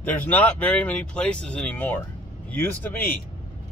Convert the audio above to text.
There's not very many places anymore. It used to be.